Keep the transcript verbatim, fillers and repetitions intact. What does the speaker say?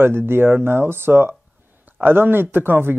Already there now, so I don't need to configure.